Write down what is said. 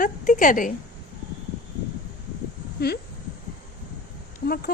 সত্যিকারে? হুম, আমার খুব।